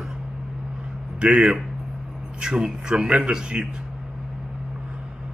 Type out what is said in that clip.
Day of tremendous heat.